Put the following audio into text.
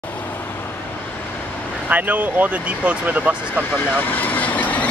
I know all the depots where the buses come from now.